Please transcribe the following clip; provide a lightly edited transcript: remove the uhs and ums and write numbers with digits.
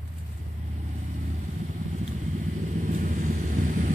(no speech)